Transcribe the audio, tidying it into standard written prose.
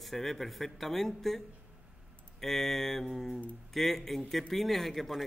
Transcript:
Se ve perfectamente en qué pines hay que poner.